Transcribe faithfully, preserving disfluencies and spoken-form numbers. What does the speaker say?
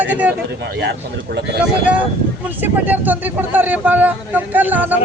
ಯಾರು ತೊಂದರೆ ಕೊಡ್ಲತ್ತಾರ? ನಮಗ ಮುನ್ಸಿಪಾಲ್ಟಿ ಅವ್ರು ತೊಂದ್ರೆ ಕೊಡ್ತಾರ್ರಿ ಭಾಳ. ನಮ್ಮ ಕಲ್ಲ ನಮ್ಮ.